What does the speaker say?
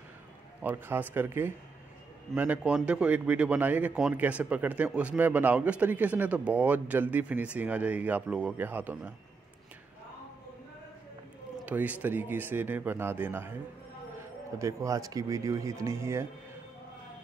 और ख़ास करके मैंने कौन देखो एक वीडियो बनाई है कि कौन कैसे पकड़ते हैं, उसमें बनाओगे उस तरीके से, नहीं तो बहुत जल्दी फिनिशिंग आ जाएगी आप लोगों के हाथों में। तो इस तरीके से इन्हें बना देना है। तो देखो आज की वीडियो ही इतनी ही है।